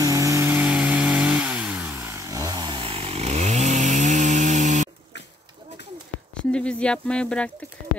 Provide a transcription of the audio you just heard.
Şimdi biz yapmaya bıraktık.